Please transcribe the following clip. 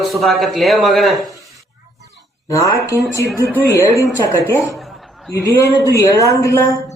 ಸುಧಾಕತ್ಲೇ ಮಗನ. 4 ಇಂಚ್ ಇದ್ದಿದ್ದು 2 ಇಂಚ್ ಆಕತೆ. ಇದೇನದು ಹೇಳಂಗಿಲ್ಲ.